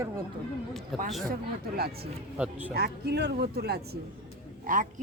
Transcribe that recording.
বোতল, 500-র বোতল আছে। আচ্ছা। 1 কিলোর বোতল আছে, 1।